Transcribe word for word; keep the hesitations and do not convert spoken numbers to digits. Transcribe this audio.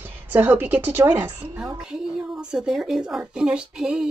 So I hope you get to join us. Okay, y'all, so there is our finished page.